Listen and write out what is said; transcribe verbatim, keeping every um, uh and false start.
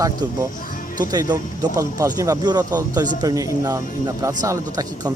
Kontaktów, bo tutaj do, do Pażniewa biuro to, to jest zupełnie inna, inna praca, ale do takich kontaktów.